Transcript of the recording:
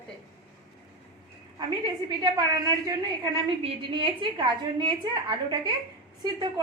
আমি রেসিপিটা বানানোর জন্য এখানে আমি বিট নিয়েছি, গাজর নিয়েছি, আলুটাকে সিদ্ধ।